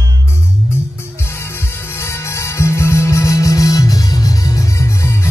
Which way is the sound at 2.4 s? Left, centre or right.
Left.